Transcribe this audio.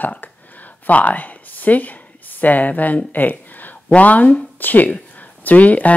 Clock. 5, 6, 7, 8. 1, 2, 3 and.